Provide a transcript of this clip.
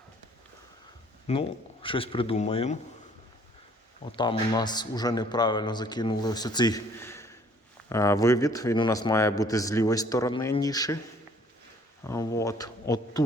Ну, щось придумаємо. Отам у нас вже неправильно закинули ось оцей вивід. Він у нас має бути з лівої сторони ніші. От. От.